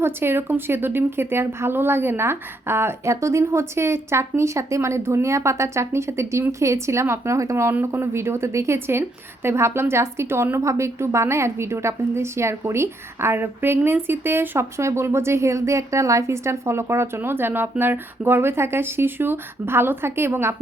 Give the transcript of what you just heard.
হচ্ছে এরকম সেদ্ধ ডিম খেতে আর ভালো লাগে না। এতদিন হচ্ছে চাটনির সাথে, মানে ধনিয়া পাতার চাটনির সাথে ডিম খেয়েছিলাম, আপনারা হয়তো আমার অন্য কোনো ভিডিওতে দেখেছেন। তাই ভাবলাম যে আজকে একটু অন্যভাবে একটু বানাই আর ভিডিওটা আপনাদের শেয়ার করি। আর প্রেগনেন্সিতে সবসময় বলবো যে হেলদি একটা লাইফস্টাইল ফলো করার জন্য, যেন আপনার গর্ভে থাকা শিশু ভালো থাকে এবং।